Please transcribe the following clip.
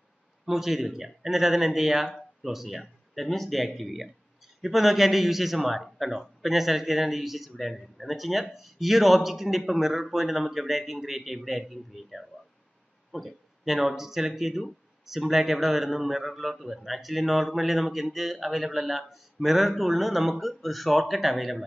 Move ചെയ്ത് വെക്കുക. എന്നിട്ട് അതിനെന്ത് ചെയ്യുക? ക്ലോസ് ചെയ്യുക. That means deactive ചെയ്യുക. ഇപ്പോൾ നോക്കിയാൽ അതിന്റെ യൂസേജ് മാറി, കണ്ടോ? ഇപ്പം ഞാൻ സെലക്ട് ചെയ്തതിന്റെ യൂസേജ് ഇവിടെയാണ് ഇരിക്കുന്നത്. എന്ന് വെച്ച് കഴിഞ്ഞാൽ ഈ ഒരു ഓബ്ജക്റ്റിന്റെ ഇപ്പോൾ മിറർ പോയിന്റ് നമുക്ക് എവിടെയായിരിക്കും ക്രിയേറ്റ് ചെയ്യുക? ഇവിടെ ആയിരിക്കും ക്രിയേറ്റ് ആവുക. ഓക്കെ, ഞാൻ ഓബ്ജക്റ്റ് സെലക്ട് ചെയ്തു. സിമ്പിളായിട്ട് എവിടെ വരുന്നു? മിററിലോട്ട് വരുന്നു. ആക്ച്വലി നോർമലി നമുക്ക് എന്ത് അവൈലബിൾ അല്ല, മിറർ ടൂളിന് നമുക്ക് ഒരു short cut available.